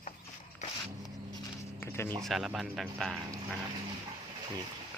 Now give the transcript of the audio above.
ก็จะมีสารบัญต่างๆนะครับ มี